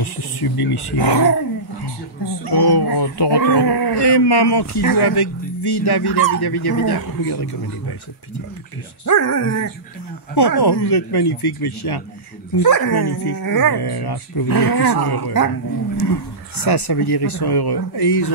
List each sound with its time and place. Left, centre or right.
0.0 s speech: left
2.4 s speech: left
9.0 s speech: left
10.3 s speech: left
12.6 s speech: left
16.5 s speech: left